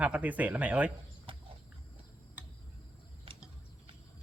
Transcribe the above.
ปฏิเสธแล้วแม่เอ้ย